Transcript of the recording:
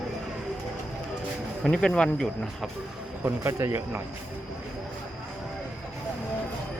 วันนี้เป็นวันหยุดนะครับ คนก็จะเยอะหน่อย